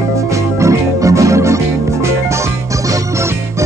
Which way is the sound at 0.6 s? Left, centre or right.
Right.